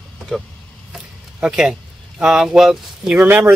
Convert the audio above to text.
Go. Okay. Well, you remember